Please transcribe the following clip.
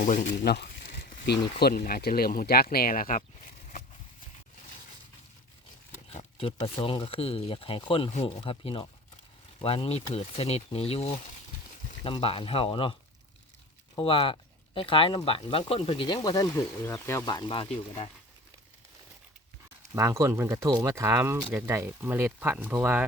เบิ่งอีกเนาะ ปีนี้คนอาจจะเริ่มหูจักแน่แล้วครับ ครับ จุดประสงค์ก็คืออยากให้คนหูครับพี่น้อง วันมีพืชชนิดนี้อยู่ น้ำบานเฮาเนาะ เพราะว่าไปขายน้ำบานบางคนเพิ่นก็ยังบ่ทันหูอยู่ครับแถวบ้านบ่าวทิวก็ได้ บางคนเพิ่นก็โทรมาถามอยากได้เมล็ดพันธุ์เพราะว่า